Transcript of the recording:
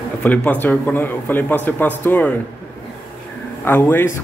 Eu falei, pastor, pastor, a rua é.